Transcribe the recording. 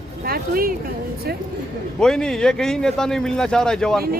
बात हुई उनसे? कोई नहीं, एक ही नेता नहीं मिलना चाह रहा है जवान को।